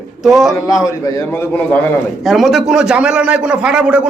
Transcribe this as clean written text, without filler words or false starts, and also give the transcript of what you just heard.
তো লাহোরি ভাই, এর মধ্যে কোনো ঝামেলা নাই। এর মধ্যে কোনো ঝামেলা নাই, কোনো ফাটা ফুটে।